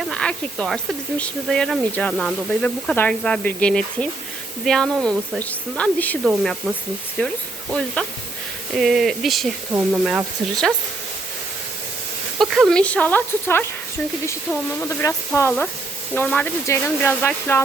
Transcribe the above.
Ama erkek doğarsa bizim işimize yaramayacağından dolayı ve bu kadar güzel bir genetiğin ziyan olmaması açısından dişi doğum yapmasını istiyoruz. O yüzden dişi tohumlama yaptıracağız. Bakalım inşallah tutar. Çünkü dişi tohumlama da biraz pahalı. Normalde biz Ceylan'ın biraz daha kilo